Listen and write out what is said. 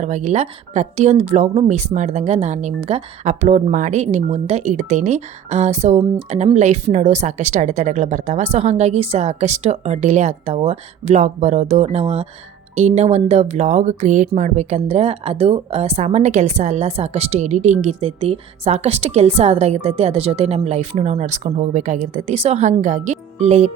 ಪರವಾಗಿಲ್ಲ, ಪ್ರತಿಯೊಂದು ವ್ಲಾಗ್ನು ಮಿಸ್ ಮಾಡ್ದಂಗೆ ನಾನು ನಿಮ್ಗೆ ಅಪ್ಲೋಡ್ ಮಾಡಿ ನಿಮ್ಮ ಮುಂದೆ ಇಡ್ತೇನೆ. ಸೊ ನಮ್ಮ ಲೈಫ್ ನಡುವೆ ಸಾಕಷ್ಟು ಅಡೆತಡೆಗಳು ಬರ್ತಾವೆ. ಸೊ ಹಾಗಾಗಿ ಸಾಕಷ್ಟು ಡಿಲೇ ಆಗ್ತಾವೆ ವ್ಲಾಗ್ ಬರೋದು. ನಾವು ಇನ್ನೂ ಒಂದು ವ್ಲಾಗ್ ಕ್ರಿಯೇಟ್ ಮಾಡ್ಬೇಕಂದ್ರೆ ಅದು ಸಾಮಾನ್ಯ ಕೆಲಸ ಅಲ್ಲ. ಸಾಕಷ್ಟು ಎಡಿಟಿಂಗ್ ಇರ್ತೈತಿ, ಸಾಕಷ್ಟು ಕೆಲಸ ಅದ್ರಾಗಿರ್ತೈತಿ. ಅದ್ರ ಜೊತೆ ನಮ್ಮ ಲೈಫ್ನು ನಾವು ನಡ್ಸ್ಕೊಂಡು ಹೋಗಬೇಕಾಗಿರ್ತೈತಿ. ಸೊ ಹಾಗಾಗಿ ಲೇಟ್.